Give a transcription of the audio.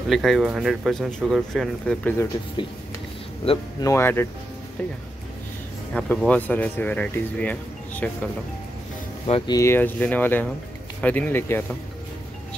लिखा ही हुआ 100% sugar free, 100% preservative free, मतलब नो एडेड, ठीक है। यहाँ पे बहुत सारे ऐसे वैरायटीज़ भी हैं, चेक कर लो। बाकी ये आज लेने वाले हैं हम, हर दिन ही लेके आता हूँ।